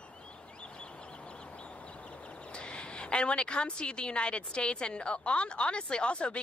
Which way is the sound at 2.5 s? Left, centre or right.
Left.